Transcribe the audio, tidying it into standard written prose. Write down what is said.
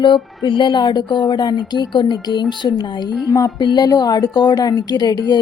పిల్లలు ఆడుకోవడానికి కొన్ని గేమ్స్ ఉన్నాయి. మా పిల్లలు ఆడుకోవడానికి రెడీ.